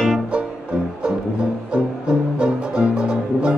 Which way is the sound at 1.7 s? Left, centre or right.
Right.